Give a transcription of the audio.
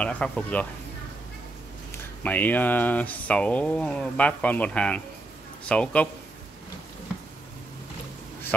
Đã khắc phục rồi. Máy 6 bát con một hàng, 6 cốc.